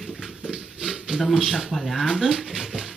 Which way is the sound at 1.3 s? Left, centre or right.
Centre.